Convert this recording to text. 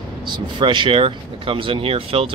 Some fresh air that comes in here, filtered.